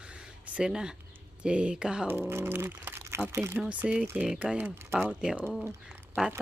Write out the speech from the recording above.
xứ nè chị có hậu ở bên nó xứ chị có bao tiểu ba.